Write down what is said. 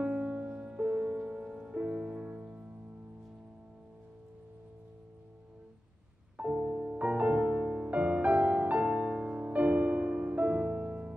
(no speech)